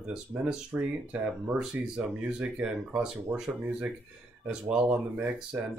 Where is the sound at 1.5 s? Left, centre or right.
Centre.